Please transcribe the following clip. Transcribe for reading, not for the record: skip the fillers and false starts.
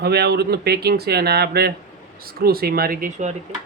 હવે આવું રીતનું પેકિંગ છે અને આપણે સ્ક્રૂ છે એ મારી દઈશું આ રીતે.